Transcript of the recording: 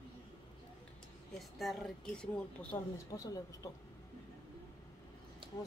Está riquísimo el pozole, a mi esposo le gustó. Vamos.